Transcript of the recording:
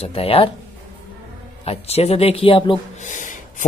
सकता है यार, अच्छे से देखिए आप लोग।